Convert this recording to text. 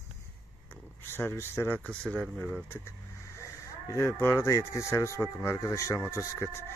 Servislere akıl sır ermiyor artık. Bir de bu arada yetkili servis bakımlı arkadaşlar motosiklet.